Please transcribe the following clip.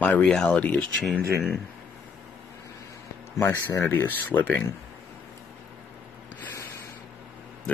My reality is changing. My sanity is slipping.